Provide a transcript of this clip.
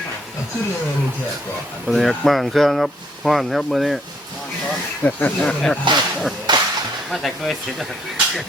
คือแรงแท้ก็ วันนี้มั่างเครื่องครับฮ้อนครับมื้อนี้ มาจากหน่วยสิทธิ์